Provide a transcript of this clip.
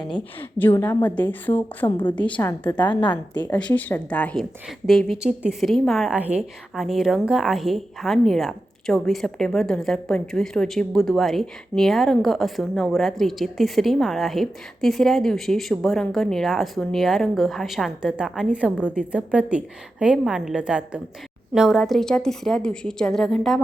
जीवनामध्ये सुख, समृद्धी, शांतता नांदते अशी श्रद्धा आहे. देवीची तिसरी माळ आहे आणि रंग आहे हा निळा. 24 सप्टेंबर 2025 रोजी बुधवारी निळा रंग असून नवरात्रीची तिसरी माळ आहे. तिसऱ्या दिवशी शुभ रंग निळा असून निळा रंग हा शांतता आणि समृद्धीचं प्रतीक हे मानलं जातं. नवरात्रीच्या तिसऱ्या दिवशी चंद्रघंटा.